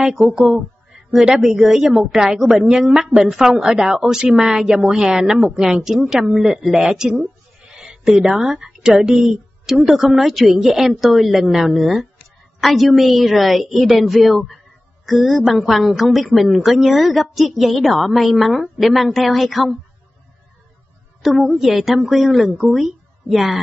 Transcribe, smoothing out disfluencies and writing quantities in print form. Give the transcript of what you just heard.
Của cô, người đã bị gửi vào một trại của bệnh nhân mắc bệnh phong ở đảo Oshima vào mùa hè năm 1909. Từ đó trở đi, chúng tôi không nói chuyện với em tôi lần nào nữa. Ayumi rời Edenville, cứ băn khoăn không biết mình có nhớ gấp chiếc giấy đỏ may mắn để mang theo hay không. Tôi muốn về thăm quê hương lần cuối và.